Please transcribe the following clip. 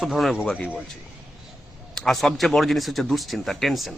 ধরনের ভোগাকেই বলছি। আর সবচেয়ে বড় জিনিস হচ্ছে দুশ্চিন্তা, টেনশন।